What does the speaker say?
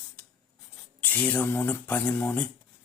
03 13.